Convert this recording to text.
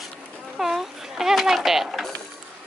Oh, I kind of like that.